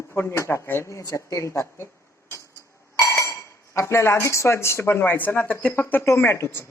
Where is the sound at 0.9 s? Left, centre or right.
Left.